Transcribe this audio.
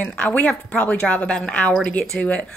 And we have to probably drive about an hour to get to it.